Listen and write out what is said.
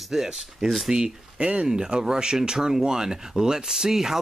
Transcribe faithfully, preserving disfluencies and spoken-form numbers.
This is the end of Russian turn one. Let's see how.